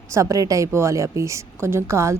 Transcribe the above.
Separate అయిపోవాలి ఆ piece. కొంచెం కాలుతూ.